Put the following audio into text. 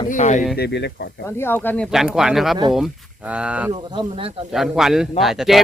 ค่าย JB Record ครับ ตอนที่เอากันเนี่ย จานขวัญนะครับผม ครับ อยู่กระท่อมนะตอน จานขวัญ ถ่ายแต่